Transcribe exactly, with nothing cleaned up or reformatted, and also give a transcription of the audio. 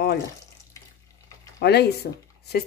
Olha. Olha isso. Vocês